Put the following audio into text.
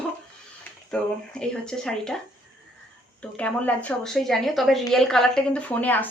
তো এই হচ্ছে শাড়িটা, তো কেমন লাগছে অবশ্যই জানিও। তবে রিয়েল কালারটা কিন্তু ফোনে।